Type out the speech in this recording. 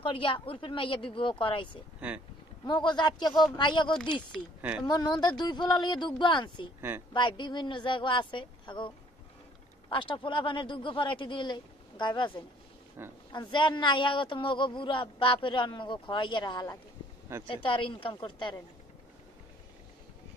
করিয়া উর্ফির মাইয়া বিবাহ করাইছে। হ্যাঁ। মগো জাতকে গো মাইয়া গো দিছি, মোর নন্দে দুই ফোলা লইয়া দুগ্গ আনছি। ভাই বিভিন্ন জায়গা আছে আগো পাঁচটা ফোলা পানের দুগ্গ ফরাইতে দিলে গাই বাজে না। যার নাই আগো তো মগো বুড়া বাপের মগো খাওয়াইয়া রাখা লাগে, এ তো আর ইনকাম করতে পারে না।